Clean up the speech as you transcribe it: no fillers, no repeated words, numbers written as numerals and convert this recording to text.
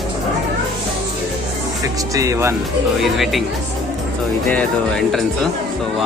61. So is waiting. So ಇದೇ ಅದು entrance. So.